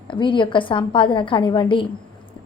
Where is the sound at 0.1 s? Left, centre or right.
Left.